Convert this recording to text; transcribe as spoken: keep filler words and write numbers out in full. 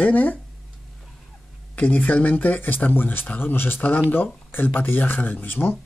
N, que inicialmente está en buen estado, nos está dando el patillaje del mismo.